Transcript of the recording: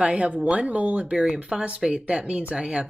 I have 1 mole of barium phosphate, that means I have